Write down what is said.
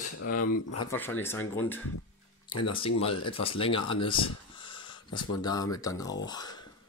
Hat wahrscheinlich seinen Grund, wenn das Ding mal etwas länger an ist, dass man damit dann auch.